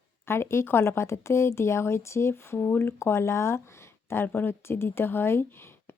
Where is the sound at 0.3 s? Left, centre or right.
Centre.